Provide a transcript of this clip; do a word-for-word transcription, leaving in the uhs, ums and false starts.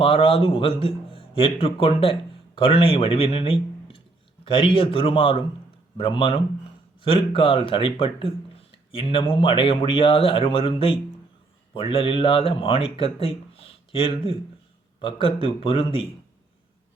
பாராது உகந்து ஏற்றுக்கொண்ட கருணை வடிவினை கரிய திருமாலும் பிரம்மனும் செருக்கால் தடைப்பட்டு இன்னமும் அடைய முடியாத அருமருந்தை பொல்லலில்லாத மாணிக்கத்தை சேர்ந்து பக்கத்து பொருந்தி.